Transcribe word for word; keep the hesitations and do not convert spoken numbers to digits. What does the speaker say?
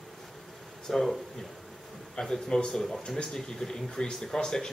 So, you know, at its most sort of optimistic, you could increase the cross-section.